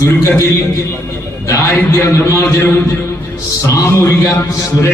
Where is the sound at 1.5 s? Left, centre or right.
Left.